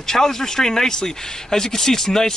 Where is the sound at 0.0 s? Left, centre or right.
Centre.